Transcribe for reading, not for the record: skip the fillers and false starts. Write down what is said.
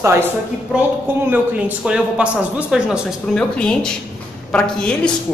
Tá, isso aqui pronto, como o meu cliente escolheu, eu vou passar as duas paginações para o meu cliente, para que ele escolha.